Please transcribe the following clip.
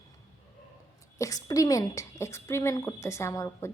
Experiment experiment করতেছে আমার উপর।